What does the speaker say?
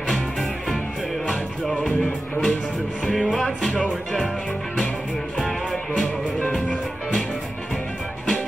Daylight dawning, we're still seeing what's going down. The bad boys.